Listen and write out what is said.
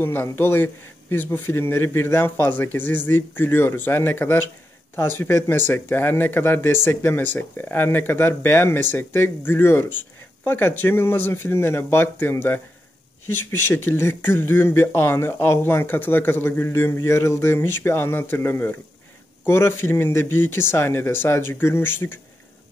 Olduğundan dolayı biz bu filmleri birden fazla kez izleyip gülüyoruz. Her ne kadar tasvip etmesek de, her ne kadar desteklemesek de, her ne kadar beğenmesek de gülüyoruz. Fakat Cem Yılmaz'ın filmlerine baktığımda hiçbir şekilde güldüğüm bir anı, ah ulan katıla katıla güldüğüm, yarıldığım hiçbir anı hatırlamıyorum. Gora filminde bir iki sahnede sadece gülmüştük.